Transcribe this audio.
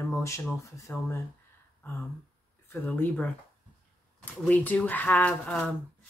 Emotional fulfillment for the Libra. We do have